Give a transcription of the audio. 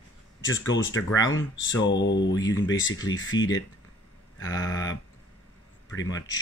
Just goes to ground, so you can basically feed it pretty much.